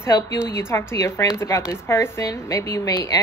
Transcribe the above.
Help you. You talk to your friends about this person. Maybe you may